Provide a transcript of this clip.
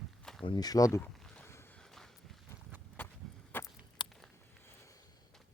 Ani śladu.